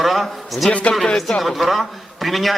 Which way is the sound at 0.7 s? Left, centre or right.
Left.